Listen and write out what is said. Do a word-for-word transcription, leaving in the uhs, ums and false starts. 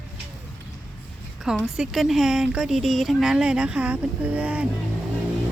ของ second hand ก็ดีๆ ทั้งนั้นเลยนะคะเพื่อนๆ